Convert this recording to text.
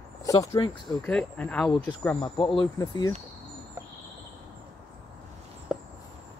Soft drinks, okay, and I will just grab my bottle opener for you.